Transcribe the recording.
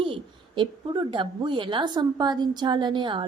ఎప్పుడు డబ్బు ఎలా సంపాదించాలనే.